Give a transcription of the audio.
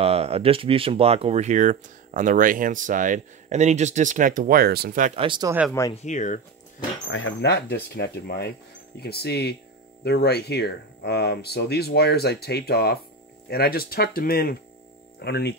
A distribution block over here on the right hand side, and then you just disconnect the wires. In fact, I still have mine here. I have not disconnected mine. You can see they're right here. So these wires I taped off, and I just tucked them in underneath.